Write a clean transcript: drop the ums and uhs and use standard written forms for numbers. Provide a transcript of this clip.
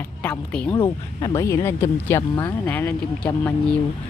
Trồng kiển luôn. Nó bởi vì nó lên chùm chùm á nè, lên chùm chùm mà nhiều.